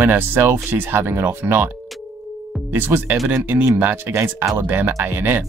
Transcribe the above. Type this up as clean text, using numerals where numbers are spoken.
When herself she's having an off night. This was evident in the match against Alabama A&M.